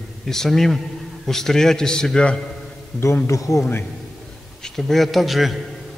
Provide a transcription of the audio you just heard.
И самим устроять из себя дом духовный, чтобы я также